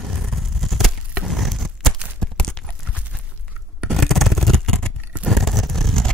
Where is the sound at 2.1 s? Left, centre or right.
Centre.